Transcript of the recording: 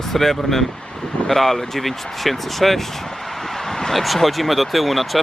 Srebrnym RAL 9006. No i przechodzimy do tyłu.